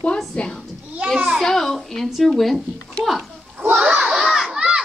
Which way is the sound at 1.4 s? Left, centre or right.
Centre.